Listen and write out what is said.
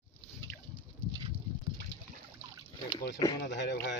এক বছর মনে ধারে ভাই।